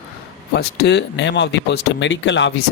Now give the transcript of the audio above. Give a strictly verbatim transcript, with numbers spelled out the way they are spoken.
First name of the post medical officer.